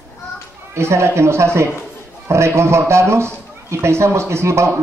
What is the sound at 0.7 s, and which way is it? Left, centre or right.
Speech, right.